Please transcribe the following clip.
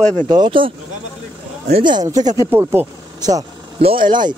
אבן, אתה רואה אותה? אני יודע, אני רוצה לקחת לי פה, לפה. סע. לא, אליי.